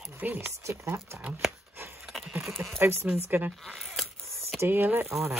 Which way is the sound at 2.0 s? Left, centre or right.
Centre.